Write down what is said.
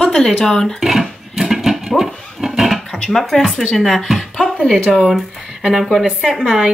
Put the lid on. Oh, catching my bracelet in there. Pop the lid on, and I'm going to set mine.